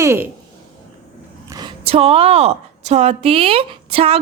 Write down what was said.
ছ, ছতে ছাগল।